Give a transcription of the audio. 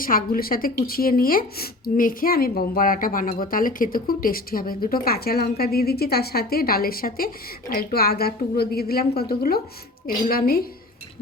শাকগুলোর সাথে কুচিয়ে নিয়ে মেখে আমি বড়াটা বানাবো, তাহলে খেতে খুব টেস্টি হবে। দুটো কাঁচা লঙ্কা দিয়ে দিচ্ছি তার সাথে ডালের সাথে, আর একটু আদা টুকরো দিয়ে দিলাম কতগুলো। এগুলো আমি।